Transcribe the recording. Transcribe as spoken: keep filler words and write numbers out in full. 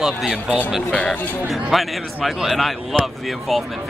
Love the Involvement Fair. My name is Michael, and I love the Involvement